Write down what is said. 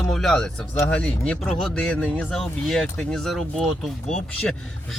Домовлялися взагалі ні про години, ні за об'єкти, ні за роботу. Взагалі.